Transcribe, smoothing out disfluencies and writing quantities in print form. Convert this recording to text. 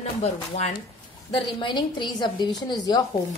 Number 1. The remaining 3 subdivision is your homework.